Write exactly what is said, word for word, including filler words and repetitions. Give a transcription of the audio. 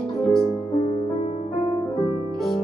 Alt. Ich